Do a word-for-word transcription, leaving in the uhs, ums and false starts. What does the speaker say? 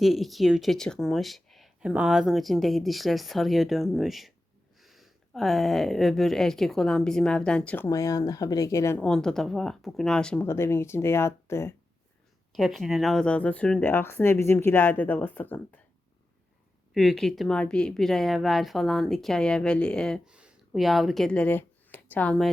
ikiye üçe çıkmış. Hem ağzının içindeki dişler sarıya dönmüş. Ee, öbür erkek olan bizim evden çıkmayan, habire gelen onda da var. Bugün akşama kadar evin içinde yattı. Hepsinin ağız ağıza süründü. Aksine bizimkilerde de var sıkıntı. Büyük ihtimal bir, bir ay evvel falan, iki ay evvel e, bu yavru kedileri çalmaya.